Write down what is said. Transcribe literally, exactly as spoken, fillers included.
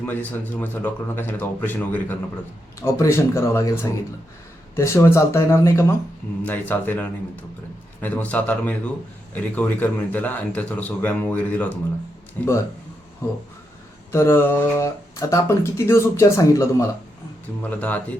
म्हणजे सर डॉक्टरांना काय सांगितलं, ऑपरेशन वगैरे करणं पडतं. ऑपरेशन करावं लागेल सांगितलं. त्याशिवाय चालता येणार नाही का मग? नाही, चालता येणार नाही म्हणतो तोपर्यंत. नाही तर मग सात आठ महिने तू रिकव्हरी कर म्हणे त्याला, आणि त्याचा थोडंसं व्यायाम वगैरे दिला होता मला. बर, हो. तर अं, आता आपण किती दिवस उपचार सांगितला तुम्हाला? तुम्ही मला दहा ते.